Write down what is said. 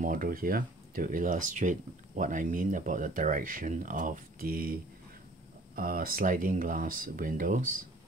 Model here to illustrate what I mean about the direction of the sliding glass windows.